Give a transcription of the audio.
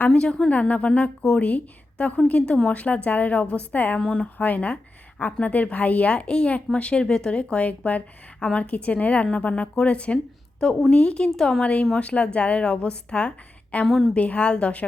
আমি যখন রান্নাবান্না করি তখন কিন্তু মশলার জারের অবস্থা এমন হয় না। আপনাদের ভাইয়া এই এক মাসের ভেতরে কয়েকবার আমার কিচেনে রান্নাবান্না করেছেন, তো উনিই কিন্তু আমার এই মশলার জারের অবস্থা এমন বেহাল দশা।